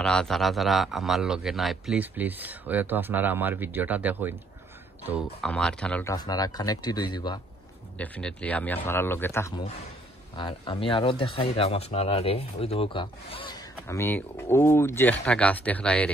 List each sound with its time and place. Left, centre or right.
0.0 s a man's voice: centre
6.1 s a man's voice: centre
8.0 s a man's voice: centre